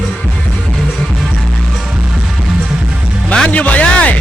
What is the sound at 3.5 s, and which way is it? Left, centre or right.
Music, left.